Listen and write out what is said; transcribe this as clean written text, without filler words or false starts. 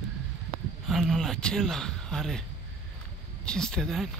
Anul acela are 500 de ani.